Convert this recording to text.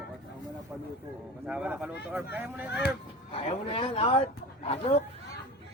Kasama na paluto. Kasama na paluto, Herb. Kaya mo na yan, Herb. Kaya mo na yan, Art. Pasok.